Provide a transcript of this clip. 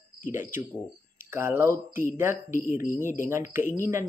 Tidak cukup kalau tidak diiringi dengan keinginan.